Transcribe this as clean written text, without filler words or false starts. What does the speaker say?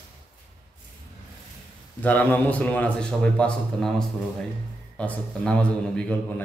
যারা আমরা মুসলমান আছি সবাই পাঁচ ওয়াক্ত নামাজ পড়ো ভাই, পাঁচ ওয়াক্ত নামাজের কোনো বিকল্প নাই।